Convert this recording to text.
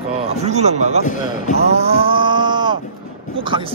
아, 붉은 악마가? 네. 아, 꼭 가겠습니다.